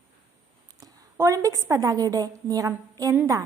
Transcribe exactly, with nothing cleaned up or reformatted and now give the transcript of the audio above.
Olympics പതാകയുടെ നിറം എന്താണ്?